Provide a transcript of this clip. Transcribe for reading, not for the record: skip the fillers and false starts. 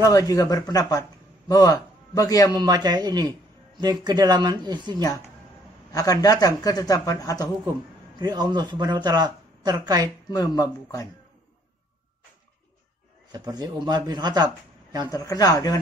Ulama juga berpendapat bahwa bagi yang membaca ayat ini di kedalaman isinya akan datang ketetapan atau hukum dari Allah Subhanahu wa Taala terkait memabukkan. Seperti Umar bin Khattab yang terkenal dengan